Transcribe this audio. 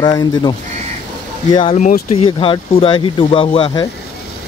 रहा है इन दिनों। ये ऑलमोस्ट ये घाट पूरा ही डूबा हुआ है।